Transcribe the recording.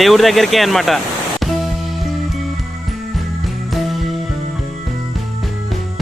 దేవుడి దగ్గరికే అనమాట.